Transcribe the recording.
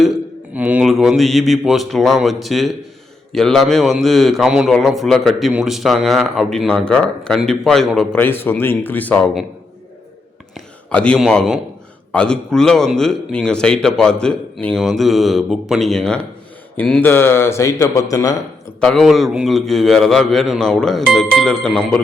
உங்களுக்கு வந்து இபி போஸ்ட்லாம் வச்சு எல்லாமே வந்து காம்பவுண்ட் வால்லாம் ஃபுல்லாக கட்டி முடிச்சிட்டாங்க அப்படின்னாக்கா கண்டிப்பாக இதனோட ப்ரைஸ் வந்து இன்க்ரீஸ் ஆகும், அதிகமாகும். அதுக்குள்ளே வந்து நீங்கள் சைட்டை பார்த்து நீங்கள் வந்து புக் பண்ணிக்கோங்க. இந்த சைட்டை பற்றின தகவல் உங்களுக்கு வேறு ஏதாவது வேணும்னா கூட இந்த கீழே இருக்க நம்பருக்கு.